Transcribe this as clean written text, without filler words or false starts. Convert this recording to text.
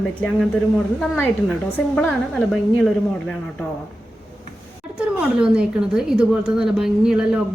പറ്റില്ല, അങ്ങനത്തെ ഒരു മോഡൽ നന്നായിട്ടുണ്ട് കേട്ടോ. സിമ്പിളാണ്, നല്ല ഭംഗിയുള്ളൊരു മോഡലാണ് കേട്ടോ. അടുത്തൊരു മോഡൽ വന്നേക്കണത് ഇതുപോലത്തെ നല്ല ഭംഗിയുള്ള ലോക്ക്.